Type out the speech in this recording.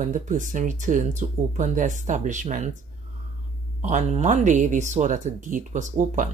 When the person returned to open the establishment on Monday, they saw that a gate was open.